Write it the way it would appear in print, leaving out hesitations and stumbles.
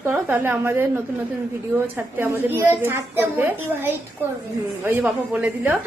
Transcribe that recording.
করো, তাহলে আমাদের নতুন নতুন ভিডিও ছাড়তে আমাদের মোটিভেট করবে। ওই যে বাবা বলে দিল।